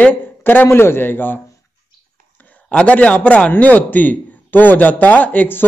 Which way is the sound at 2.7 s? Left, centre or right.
Left.